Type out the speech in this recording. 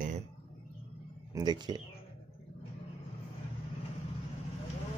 हैं। देखिए।